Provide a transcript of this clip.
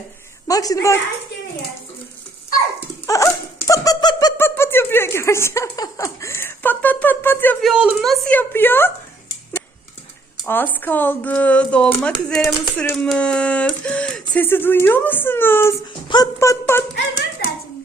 Bak şimdi bak. Aç gene gelsin. Aa, pat pat pat pat pat pat yapıyor gerçekten. Pat pat pat pat yapıyor oğlum. Nasıl yapıyor? Az kaldı. Dolmak üzere mısırımız. Sesi duyuyor musunuz? Pat pat pat. Evet, ben de açayım.